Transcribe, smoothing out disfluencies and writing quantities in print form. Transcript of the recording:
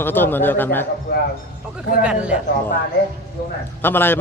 ข้าวต้มอันเดียวกันไหม ก็คือกันแหละ ทำอะไร